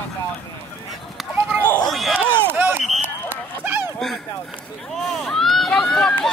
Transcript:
Oh, yeah!